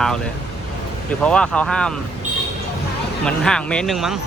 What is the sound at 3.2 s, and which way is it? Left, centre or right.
Speech, centre.